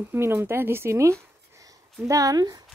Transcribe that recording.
Minum teh di sini. Dan